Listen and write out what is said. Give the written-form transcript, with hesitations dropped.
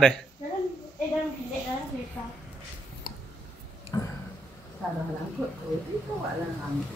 Deh. Dalam bilik, dalam kereta.